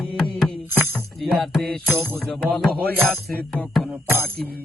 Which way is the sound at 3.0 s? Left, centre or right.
Left.